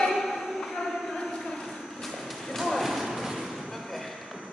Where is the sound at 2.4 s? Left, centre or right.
Centre.